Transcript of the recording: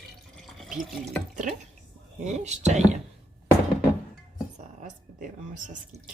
Пів літри. І ще є. Зараз подивимося, скільки.